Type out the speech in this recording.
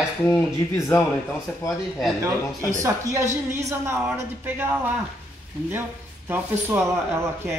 Com divisão, né? Então você pode... Não tem como saber. Isso aqui agiliza na hora de pegar lá, entendeu? Então a pessoa, ela quer.